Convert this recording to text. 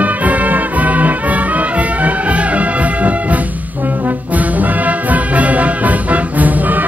(no speech)